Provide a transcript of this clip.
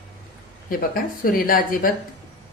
हे बघा, सुरीला अजिबात.